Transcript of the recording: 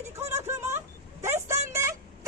Konaklama, beslenme.